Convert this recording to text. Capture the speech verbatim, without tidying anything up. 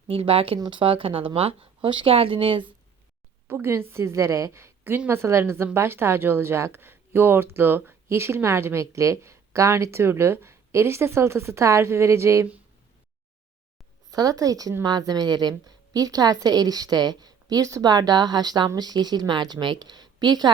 Nilberk'in Mutfağı kanalıma hoş geldiniz. Bugün sizlere gün masalarınızın baş tacı olacak yoğurtlu, yeşil mercimekli, garnitürlü erişte salatası tarifi vereceğim. Salata için malzemelerim: bir kase erişte, bir su bardağı haşlanmış yeşil mercimek, bir kase